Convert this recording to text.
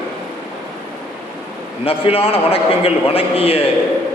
நஃபிலான வணக்கங்கள் வணங்கிய.